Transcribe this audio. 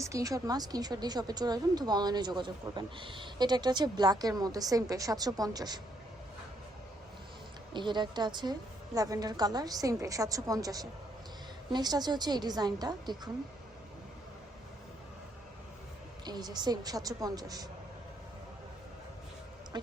Screenshot দিয়ে শপে চলে আসবেন অথবা অনলাইনে যোগাযোগ করবেন। এটা একটা আছে ব্ল্যাকের মধ্যে, সেম প্রাইস 750। এই যেটা একটা আছে lavender colour, same price 750-এ। Next আছে হচ্ছে এই ডিজাইনটা, দেখুন, এই যে সেম 750।